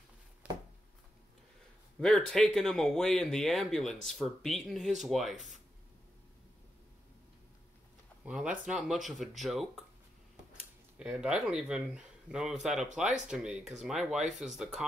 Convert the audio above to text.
They're taking him away in the ambulance for beating his wife. Well, that's not much of a joke. And I don't even know if that applies to me, because my wife is the